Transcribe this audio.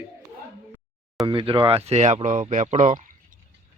તો મિત્રો, આ છે આપણો પેપડો.